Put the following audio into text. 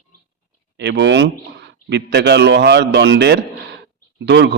এবং বৃত্তাকার লোহার দণ্ডের দৈর্ঘ্য।